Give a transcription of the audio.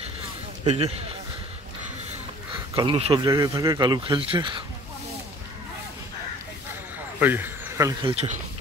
এই যে কালু সব জায়গায় থাকে, কালু খেলছে, ওই যে কালু খেলছে।